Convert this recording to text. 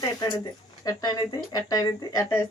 ఎట్టడితే ఎట్టయితే ఎట్టయితే.